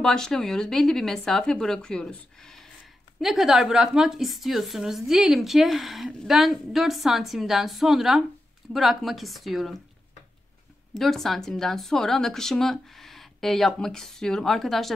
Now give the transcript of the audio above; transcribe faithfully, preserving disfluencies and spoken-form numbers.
Başlamıyoruz. Belli bir mesafe bırakıyoruz. Ne kadar bırakmak istiyorsunuz? Diyelim ki ben dört santimden sonra bırakmak istiyorum. dört santimden sonra nakışımı e, yapmak istiyorum. Arkadaşlar.